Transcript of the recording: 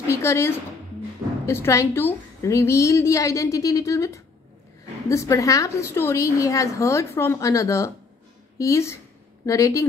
Speaker is trying to reveal the identity little bit. This perhaps a story he has heard from another. He is narrating.